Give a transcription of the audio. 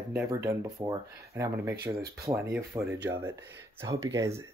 I've never done before, and I'm going to make sure there's plenty of footage of it. So I hope you guys